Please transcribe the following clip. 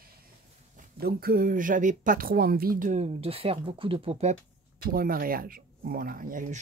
Donc, j'avais pas trop envie de faire beaucoup de pop-up pour un mariage. Voilà.